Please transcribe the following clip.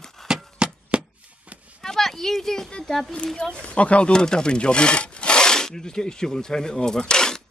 How about you do the dabbing job? Okay, I'll do the dabbing job. You just get your shovel and turn it over.